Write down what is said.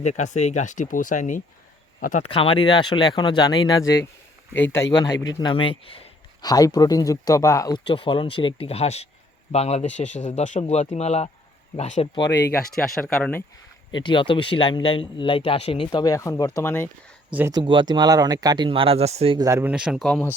কাছে এই গাছটি পৌঁছায়নি, অর্থাৎ খামারিরা আসলে এখনও জানেই না যে এই তাইওয়ান হাইব্রিড নামে হাই প্রোটিনযুক্ত বা উচ্চ ফলনশীল একটি ঘাস বাংলাদেশে এসেছে। দর্শক, গুয়াতেমালা ঘাসের পরে এই গাছটি আসার কারণে এটি অত বেশি লাইমলাইটে আসেনি। তবে এখন বর্তমানে যেহেতু গুয়াতেমালার অনেক কাটিন মারা যাচ্ছে, জার্মিনেশন কম হচ্ছে।